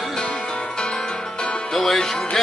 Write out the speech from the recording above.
Não és mulher.